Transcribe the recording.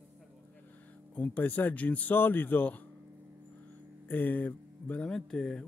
Un paesaggio insolito e veramente.